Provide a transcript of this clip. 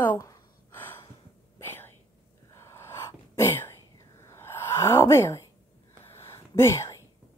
Bailey. Bailey. Oh, Bailey. Bailey.